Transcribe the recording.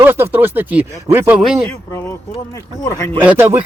92 статті. Ви повинні. Правоохоронних органів. Это вы.